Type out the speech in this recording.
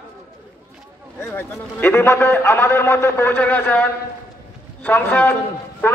ইতিমধ্যে আমাদের মধ্যে পৌঁছে গেছেন সংসদ।